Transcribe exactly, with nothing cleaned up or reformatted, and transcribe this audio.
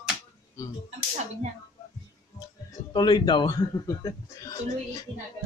Mm. Ano sabi niya? Tuloy daw. Tuloy itinagalaw.